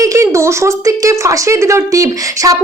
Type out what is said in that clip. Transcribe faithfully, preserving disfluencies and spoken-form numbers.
কিন্তু স্বস্তিককে ফাঁসিয়ে দিল টিপ। সাপু।